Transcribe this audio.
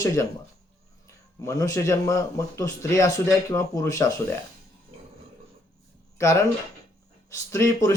मनुष्यजन्म मग तो स्त्री असू द्या किंवा पुरुष असू द्या, कारण स्त्री पुरुष.